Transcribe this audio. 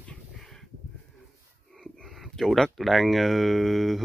Chủ đất đang.